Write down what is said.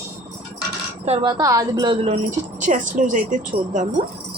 తర్వాత ఆది బ్లౌజ్లో నుంచి చెస్ట్ లూజ్ అయితే చూద్దాము.